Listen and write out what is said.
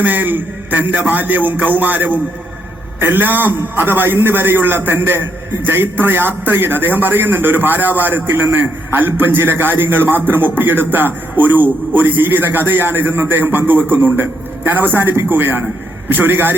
മേൽ തന്റെ ബാല്യവും കൗമാരവും എല്ലാം, അഥവാ ഇന്ന് വരെയുള്ള തന്റെ ജൈത്രയാത്രയുടെ, അദ്ദേഹം പറയുന്നുണ്ട്, ഒരു പാരാവാരത്തിൽ നിന്ന് അല്പം ചില കാര്യങ്ങൾ മാത്രം ഒപ്പിയെടുത്ത ഒരു ജീവിത കഥയാണ് ഇതെന്ന് അദ്ദേഹം പങ്കുവെക്കുന്നുണ്ട്. ഞാൻ അവസാനിപ്പിക്കുകയാണ്. പക്ഷെ ഒരു കാര്യം.